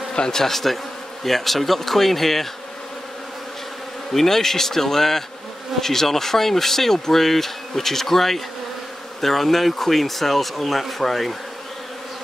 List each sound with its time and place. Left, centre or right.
0.1 s speech: left
0.4 s speech: centre
4.1 s speech: centre